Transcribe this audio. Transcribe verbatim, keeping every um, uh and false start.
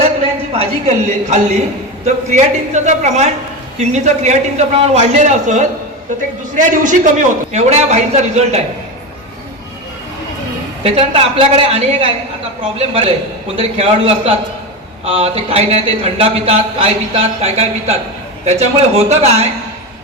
तुऱ्यांची भाजी खाल्ली खाल्ली तर क्रिएटिनचं जर प्रमाण, किडनीचं क्रिएटिनचं प्रमाण वाढलेलं असेल तर ते दुसऱ्या दिवशी कमी होतं. एवढ्या भाजीचा रिझल्ट आहे. त्याच्यानंतर आपल्याकडे आणि एक आहे, आता प्रॉब्लेम भरले, कोणतरी खेळाडू असतात, अं, ते काय नाही, ते थंडा पितात, काय पितात, काय काय पितात, त्याच्यामुळे होतं काय?